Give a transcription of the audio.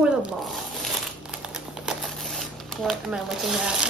For the vlog. What am I looking at?